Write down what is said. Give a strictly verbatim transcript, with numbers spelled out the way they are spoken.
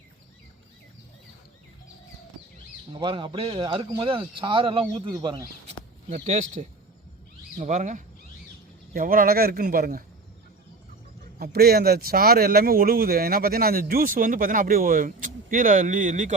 இங்கே பாருங்கள், அப்படியே அறுக்கும் போதே அந்த சாரெல்லாம் ஊற்றுது பாருங்கள். இந்த டேஸ்ட்டு இங்கே பாருங்கள், எவ்வளோ அழகாக இருக்குன்னு பாருங்கள். அப்படியே அந்த சாறு எல்லாமே ஒழுகுது. ஏன்னா பார்த்தீங்கன்னா அந்த ஜூஸ் வந்து பார்த்தீங்கன்னா அப்படியே ஒ- கீழே லீ லீக்.